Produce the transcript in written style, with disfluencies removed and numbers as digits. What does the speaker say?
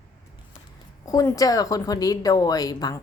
คุณเจอคนคนนี้โดยบัง